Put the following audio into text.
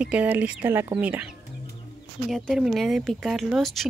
Y queda lista la comida. Ya terminé de picar los